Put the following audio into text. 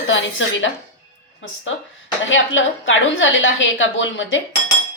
आणि चवीला मस्त. तर हे आपलं काढून झालेलं आहे एका बोलमध्ये.